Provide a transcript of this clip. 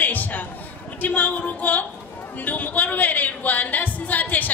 Mutima w'urugo, ndi umugore ubereye u Rwanda, sinzatesha.